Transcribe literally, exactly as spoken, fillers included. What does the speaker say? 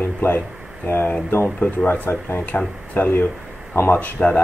In play. Uh, don't put the right side plane. Can't tell you how much that.